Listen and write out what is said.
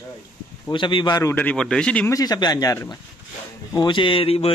Oh, sapi baru dari Podoi. Sè dimma sè sapi anyar, Mas? Oh, sè.